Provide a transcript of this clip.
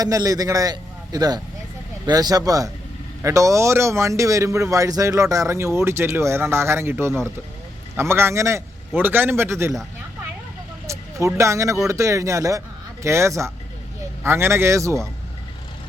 തന്നെയല്ലേ ഇതിങ്ങടെ ഇത് വിശപ്പ് കേട്ടോ. ഓരോ വണ്ടി വരുമ്പോഴും വഴി സൈഡിലോട്ട് ഇറങ്ങി ഓടി ചെല്ലുമോ ഏതാണ്ട് ആഹാരം കിട്ടുമെന്ന് ഓർത്ത്. നമുക്ക് അങ്ങനെ കൊടുക്കാനും പറ്റത്തില്ല. ഫുഡ് അങ്ങനെ കൊടുത്തു കഴിഞ്ഞാൽ കേസാ, അങ്ങനെ കേസ് പോവാം.